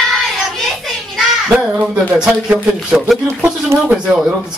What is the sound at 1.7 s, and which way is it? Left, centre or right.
Speech, centre.